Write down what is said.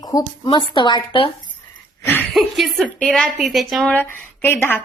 खूप मस्त वाटतं की सुट्टी राहते, त्याच्यामुळं काही धाक.